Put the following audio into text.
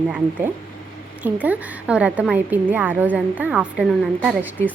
అంతే. ఇంకా వ్రతం అయిపోయింది. ఆ రోజంతా ఆఫ్టర్నూన్ అంతా రెస్ట్.